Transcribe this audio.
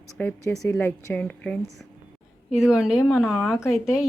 Subscribe చేసి like చేయండి friends. ఇదిగోండి, మన ఆకు అయితే.